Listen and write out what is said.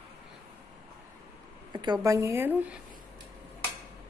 Aqui é o banheiro.